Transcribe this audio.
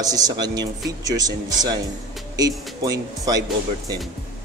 Base sa kanyang features and design, 8.5 over 10.